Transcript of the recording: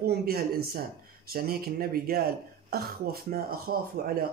يقوم بها الإنسان. عشان هيك النبي قال: أخوف ما أخاف على.